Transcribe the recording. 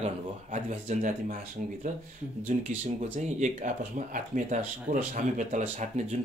गर्नुभयो। आदिवासी जनजाति महासङ्घभित्र जुन किसिमको चाहिँ एक आपसमा आत्मीयताको र सामिप्यतालाई साट्ने जुन।